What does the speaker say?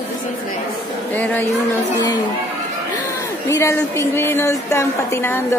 Pero hay unos bien. Mira, los pingüinos están patinando.